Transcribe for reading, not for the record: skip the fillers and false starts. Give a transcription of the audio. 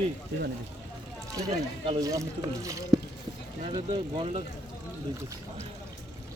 কালো আপনি তো। না, এটা তো বলটা।